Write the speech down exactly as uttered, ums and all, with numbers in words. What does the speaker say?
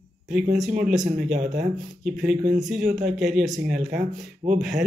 Frequency modulation में क्या होता है कि फ्रीक्वेंसी जो होता है कैरियर सिग्नल का वो।